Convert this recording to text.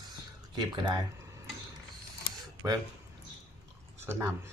คลิปก็ได้ เบิ่ง สดน้ำ